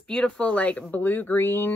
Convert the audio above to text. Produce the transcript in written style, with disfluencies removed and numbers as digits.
Beautiful like blue-green.